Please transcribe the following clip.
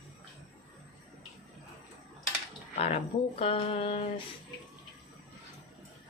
Para bukas.